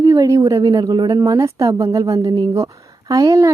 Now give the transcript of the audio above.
வழி உறவினர்களுடன் மனஸ்தாபங்கள் வந்து நீங்கும். அயல்.